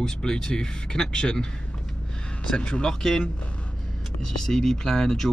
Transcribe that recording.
Bluetooth connection. Central locking. There's your CD player and the dual.